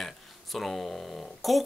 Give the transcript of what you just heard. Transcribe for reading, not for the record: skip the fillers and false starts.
その広